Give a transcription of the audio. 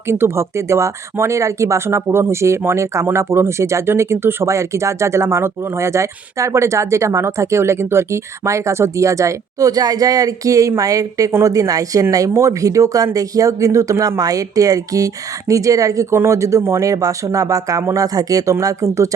কিন্তু ভক্তের দেওয়া, মনের আর কি বাসনা পূরণ হয়েছে, মনের কামনা পূরণ হয়েছে, যার জন্য কিন্তু সবাই আর কি যার যার জেলা মানত পূরণ হয়ে যায়। তারপরে যার যেটা মানত থাকে ওগুলো কিন্তু আর কি মায়ের কাছেও দিয়া যায়। তো যায় যায় আর কি এই মায়ের কোনো দিন আইসেন নাই। মোর ভিডিও কান দেখিয়াও কিন্তু তোমরা মায়েরটে আর কি নিজের আর কি কোনো যদি মনের বাসনা বা কামনা থাকে তোমরা কিন্তু।